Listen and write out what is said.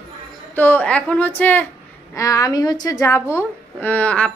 তো এখন হচ্ছে আমি হচ্ছে যাব।